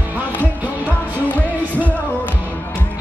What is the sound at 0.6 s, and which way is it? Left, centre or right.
Music, right.